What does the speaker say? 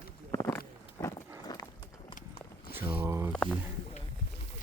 저기.